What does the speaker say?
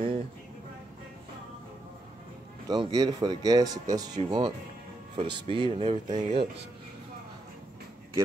Don't get it for the gas if that's what you want, for the speed and everything else. Get